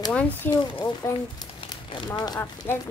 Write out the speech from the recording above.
Once you've opened them all up, let